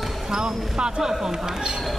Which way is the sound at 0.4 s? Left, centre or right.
Right.